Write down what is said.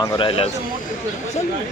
मांगू राहिले आज?